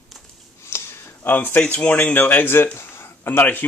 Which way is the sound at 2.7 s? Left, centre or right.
Left.